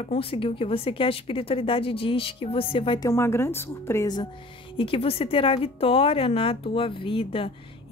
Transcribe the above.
Conseguir o que você quer, a espiritualidade diz que você vai ter uma grande surpresa e que você terá vitória na tua vida.